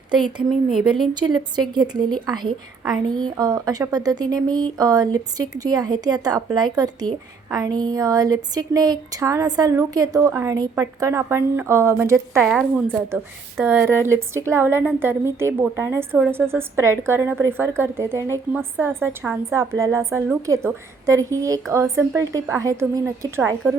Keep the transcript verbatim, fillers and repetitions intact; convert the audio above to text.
तर इथे मी मेबेलिनची लिपस्टिक घेतलेली आहे आणि अशा पद्धतीने मी लिपस्टिक जी आहे ती आता अप्लाय करते आहे आणि लिपस्टिकने एक छान असा लुक येतो आणि पटकन आपण म्हणजे तयार होऊन जातो. तर लिपस्टिक लावल्यानंतर मी ते बोटानेच थोडंसं असं स्प्रेड करणं प्रिफर करते, त्याने एक मस्त असा छानसा आपल्याला असा लुक येतो. तर ही एक सिम्पल टिप आहे, तुम्ही नक्की ट्राय करू.